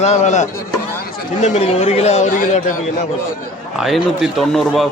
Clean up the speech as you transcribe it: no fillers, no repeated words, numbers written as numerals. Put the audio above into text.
தான் வேலை. சின்ன மீனுக்கு 1 கிலோ 1 கிலோ டைப்புக்கு என்ன கொடுக்கும்? 590 ரூபா.